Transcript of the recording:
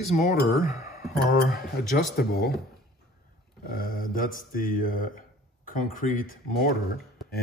These mortar are adjustable. That's the concrete mortar.